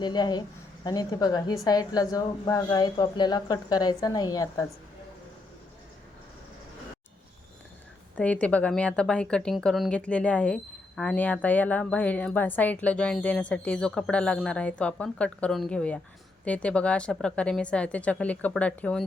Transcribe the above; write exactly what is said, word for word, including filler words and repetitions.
आहे. आणि इथे बघा, ही साईडला जो भाग आहे तो आपल्याला कट करायचा नाही आताच. तर इथे बघा, मी आता बाही कटिंग करून घेतलेले आहे आणि आता याला बाही बा साईडला जॉईंट देण्यासाठी जो कपडा लागणार आहे तो आपण कट करून घेऊया. तर इथे बघा, अशा प्रकारे मी सा त्याच्याखाली कपडा ठेवून.